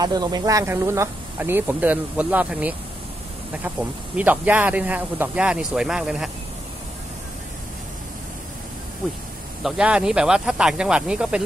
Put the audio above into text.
เดินลงไปข้างล่างทางนู้นเนาะอันนี้ผมเดินวนรอบทางนี้ นะครับผมมีดอกหญ้าด้วยนะฮะคุณดอกหญ้านี่สวยมากเลยนะฮะ อุ้ยดอกหญ้านี้แบบว่าถ้าต่างจังหวัดนี้ก็เป็น